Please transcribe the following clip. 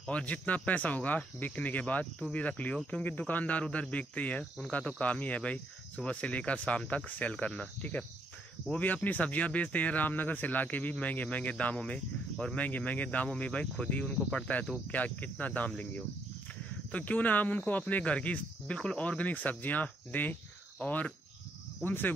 और जितना पैसा होगा बिकने के बाद तू भी रख लियो, क्योंकि दुकानदार उधर बेचते ही हैं, उनका तो काम ही है भाई सुबह से लेकर शाम तक सेल करना, ठीक है। वो भी अपनी सब्जियां बेचते हैं रामनगर से ला के भी महंगे महंगे दामों में, और महंगे महंगे दामों में भाई खुद ही उनको पड़ता है, तो क्या कितना दाम लेंगे वो। तो क्यों ना हम उनको अपने घर की बिल्कुल ऑर्गेनिक सब्जियां दें और उनसे।